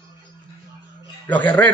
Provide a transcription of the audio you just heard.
Los guerreros.